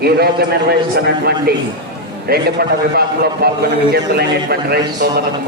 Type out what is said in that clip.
ఈ రోజు నిర్వహిస్తున్నటువంటి రెండు పళ్ళ విభాగంలో పాల్గొన్న విజేతలైనటువంటి రైతు సోదరులకు.